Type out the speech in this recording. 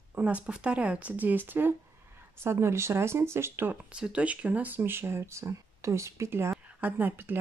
У нас повторяются действия с одной лишь разницей, что цветочки у нас смещаются. То есть петля, одна петля.